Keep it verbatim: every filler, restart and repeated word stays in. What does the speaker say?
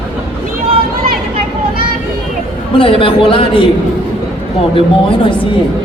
ลีโอเมื่อไหร่จะไปโคราชอีก เมื่อไหร่จะไปโคราชอีก บอกเดอะมอลล์ให้หน่อยสิ